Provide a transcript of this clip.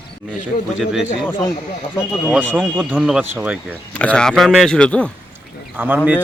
মেয়েকে খুঁজে পেয়েছি। অসংখ্য ধন্যবাদ সবাইকে। আচ্ছা, আপনার মেয়ে ছিল তো? আমার মেয়ে।